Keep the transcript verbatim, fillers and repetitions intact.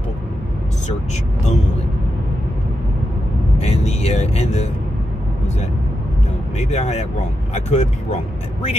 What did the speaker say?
Search only. And the, uh, and the, was that? No, maybe I had that wrong. I could be wrong. Read